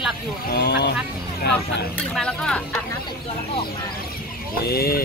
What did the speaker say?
หลับอยู่ อ๋อ พัก ใช่ใช่ พอตื่นมาแล้วก็อาบน้ำแต่งตัวแล้วก็ออกมา นี่